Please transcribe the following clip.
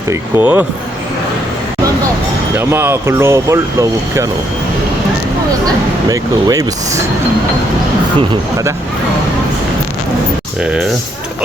또 있고 야마하 글로벌 Love Piano Make Waves. 가자. 예.